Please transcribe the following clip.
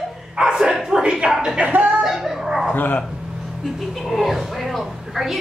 I said 3, goddamn. Well, are you